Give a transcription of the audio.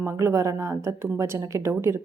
ಮಂಗಳವಾರನ ಅಂತ ತುಂಬ ಜನಕ್ಕೆ ಡೌಟ್ ಇರುತ್ತೆ.